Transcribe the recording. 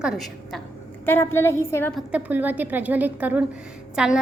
करू शकता. तर आपल्याला ही सेवा फक्त फुलवाती प्रज्वलित करून चालणार.